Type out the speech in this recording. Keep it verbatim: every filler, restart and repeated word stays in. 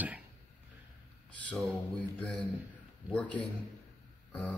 So we've been working. Uh,